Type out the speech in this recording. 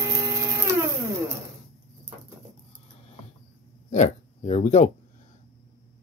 There we go.